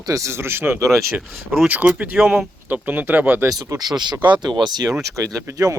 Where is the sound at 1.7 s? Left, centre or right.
Right.